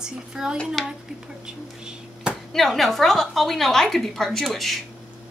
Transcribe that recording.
See, for all you know, I could be part Jewish. No, for all we know, I could be part Jewish.